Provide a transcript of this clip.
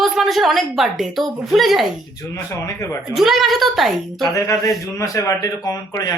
মানুষের অনেক বার্থডে, তো ভুলে যাই। জুন মাসে অনেকের বার্থডে। জুলাই মাসে তো তাই তো। কাদের কাদের জুন মাসে বার্থডে কমেন্ট করে।